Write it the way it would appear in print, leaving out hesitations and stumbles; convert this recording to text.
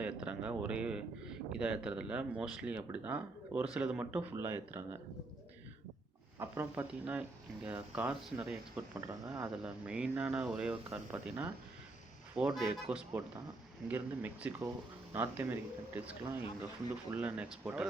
ஏற்றுறாங்க. ஒரே இதாக ஏற்றுறதில்ல, மோஸ்ட்லி அப்படி தான். ஒரு சிலது மட்டும் ஃபுல்லாக ஏற்றுறாங்க. அப்புறம் பார்த்தீங்கன்னா இங்கே கார்ஸ் நிறைய எக்ஸ்போர்ட் பண்ணுறாங்க. அதில் மெயினான ஒரே ஒரு கார் பார்த்தீங்கன்னா ஃபோர்டு எக்கோஸ்போர்ட் தான். இங்கேருந்து மெக்சிகோ, நார்த் அமெரிக்கா கண்ட்ரீஸ்க்கெலாம் இங்கே full and export.